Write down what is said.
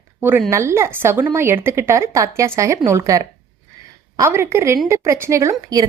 ஒரு நல்ல சகுனமா எடுத்துக்கிட்டாரு தாத்யா சாஹேப் நூல்கர். அவருக்கு 2 பிரச்சனைகளும்.